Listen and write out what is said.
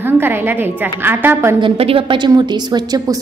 करायला द्यायचं आहे. आता आपण गणपती बाप्पाची मूर्ती स्वच्छ पुसून.